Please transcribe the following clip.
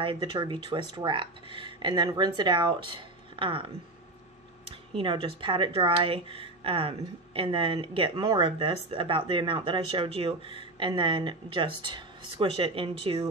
The Turbie Twist wrap, and then rinse it out, you know, just pat it dry, and then get more of this, about the amount that I showed you, and then just squish it into